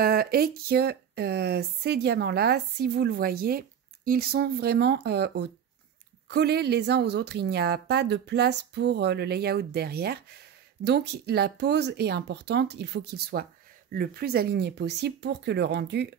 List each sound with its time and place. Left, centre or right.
0.0 s speech: right